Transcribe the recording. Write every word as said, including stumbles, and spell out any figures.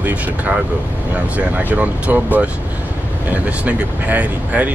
Leave Chicago. You know what I'm saying? I get on the tour bus and this nigga Patty, Patty.